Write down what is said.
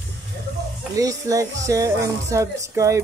Please like, share, and subscribe.